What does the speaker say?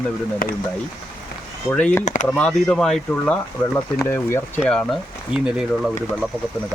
ഒരു നിലയുണ്ടായി. പുഴയിൽ ക്രമാതീതമായിട്ടുള്ള വെള്ളത്തിന്റെ ഉയർച്ചയാണ് ഈ നിലയിലുള്ള ഒരു വെള്ളപ്പൊക്കത്തിന്.